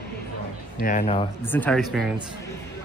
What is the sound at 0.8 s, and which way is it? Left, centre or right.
Speech, centre.